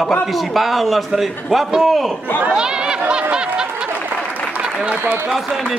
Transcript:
Participar en les... Guapo! En la qual cosa.